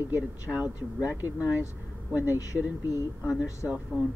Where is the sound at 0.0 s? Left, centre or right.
Right.